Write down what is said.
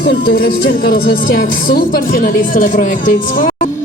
Культури Шевченка у нас в гостях суперфіналіст телепроекту X.